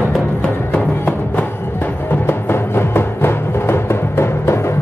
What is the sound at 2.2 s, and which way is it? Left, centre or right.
Music, left.